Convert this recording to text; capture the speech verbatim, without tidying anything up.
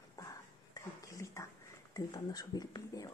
Va, tranquilita, intentando subir vídeo.